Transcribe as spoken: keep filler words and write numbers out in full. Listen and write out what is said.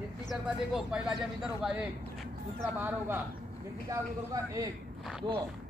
गिनती करता देखो, पहला जब इधर होगा एक, दूसरा बाहर होगा। गिनती क्या करूंगा? एक, दो।